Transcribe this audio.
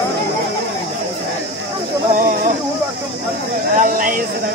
الله يسلمك.